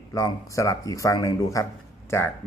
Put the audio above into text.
ลองสลับอีกฝั่งหนึ่งดูครับ จาก